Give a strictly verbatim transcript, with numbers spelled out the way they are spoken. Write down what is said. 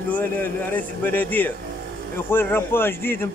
رئيس البلدية يا خويا ال rond-point جديد.